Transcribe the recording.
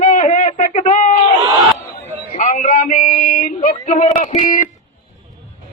সংগ্রামী লক্ষ্মীপুরবাসী।